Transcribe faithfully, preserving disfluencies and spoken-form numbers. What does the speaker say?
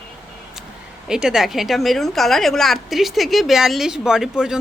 এটা দেখেন, এটা মেরুন কালার। এগুলো আটত্রিশ থেকে বিয়াল্লিশ বডি পর্যন্ত।